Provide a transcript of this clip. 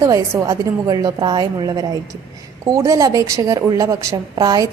വയസ്സോ അതിനു മുകളിലോ പ്രായമുള്ളവരായിരിക്കും. കൂടുതൽ അപേക്ഷകർ ഉള്ള പക്ഷം പ്രായ.